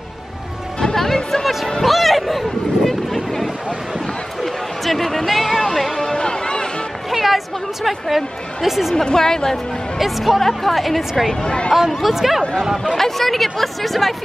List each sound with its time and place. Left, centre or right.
0.9 s music: centre
1.8 s a sound: centre
4.4 s music: centre
6.1 s music: left
7.1 s a sound: centre
8.6 s speech: centre
8.9 s a woman's voice: centre
9.9 s speech: centre
11.4 s speech: left
12.0 s speech: centre
12.9 s speech: centre